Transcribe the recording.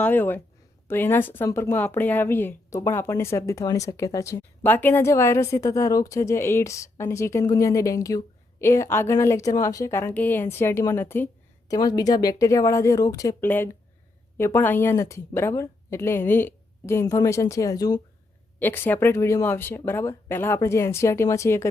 આવ્યો હોય તો એના સંપર્કમાં આપણે આવીએ તો પણ આપણને શરદી થવાની શક્યતા છે. બાકીના જે વાયરસથી થતા રોગ છે, જે એડ્સ અને ચિકનગુનિયા અને ડેન્ગ્યુ, એ આગળના લેક્ચરમાં આવશે, કારણ કે એ એનસીઈઆરટીમાં નથી. તેમજ બીજા બેક્ટેરિયાવાળા જે રોગ છે, પ્લેગ, એ પણ અહીંયા નથી, બરાબર? એટલે એની જે ઇન્ફોર્મેશન છે હજુ એક સેપરેટ વિડીયોમાં આવશે, બરાબર? પહેલાં આપણે જે એનસીઈઆરટીમાં છે એ.